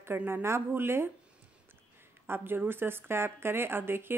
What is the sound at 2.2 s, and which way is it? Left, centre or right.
Speech, right.